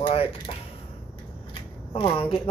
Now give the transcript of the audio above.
Like, come on, get.